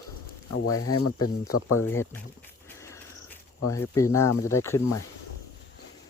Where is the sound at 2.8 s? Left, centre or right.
Centre.